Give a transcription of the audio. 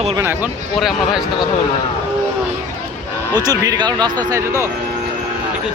বলবেন এখন, পরে আমরা ভাইয়ের সাথে কথা বলবো। প্রচুর ভিড়, কারণ রাস্তার সাইডে তো একটু।